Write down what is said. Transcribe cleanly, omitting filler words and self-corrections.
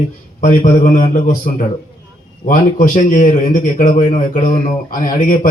10-11 గంటలకు వస్తుంటాడు. వాడిని క్వశ్చన్ చేయరు, ఎందుకు ఎక్కడ పోయినావు ఎక్కడ ఉన్నావు అని అడిగే.